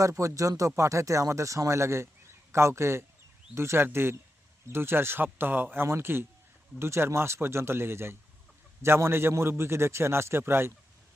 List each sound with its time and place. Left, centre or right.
0.0 s a man's voice: right